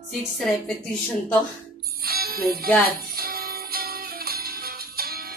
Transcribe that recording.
6 repetition to. My God.